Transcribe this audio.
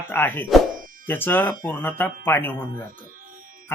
आहे त्याचं पूर्णतः पाणी होऊन जातं.